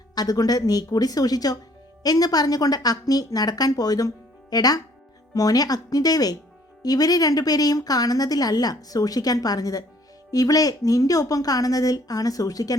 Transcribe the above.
അതുകൊണ്ട് നീ കൂടി സൂക്ഷിച്ചോ എന്ന് പറഞ്ഞുകൊണ്ട് അഗ്നി നടക്കാൻ പോയതും, എടാ മോനെ അഗ്നിദേവേ, ഇവരെ രണ്ടുപേരെയും കാണുന്നതിലല്ല സൂക്ഷിക്കാൻ പറഞ്ഞത്, ഇവളെ നിന്റെ ഒപ്പം കാണുന്നതിൽ ആണ് സൂക്ഷിക്കാൻ.